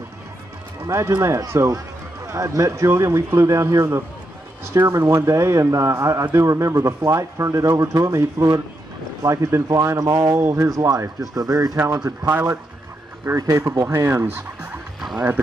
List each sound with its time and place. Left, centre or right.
0.8 s speech: right
10.8 s speech: right
12.3 s speech: right
13.4 s speech: right
14.2 s speech: right